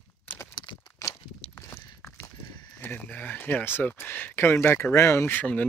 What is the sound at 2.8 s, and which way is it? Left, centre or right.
Speech, left.